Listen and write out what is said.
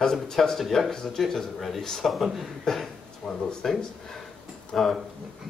Hasn't been tested yet because the JIT isn't ready, so it's one of those things.